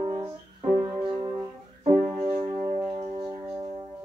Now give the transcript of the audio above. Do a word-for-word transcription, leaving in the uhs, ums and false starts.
(no speech)